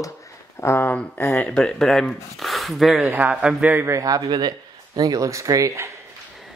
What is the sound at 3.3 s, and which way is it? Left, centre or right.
Speech, centre.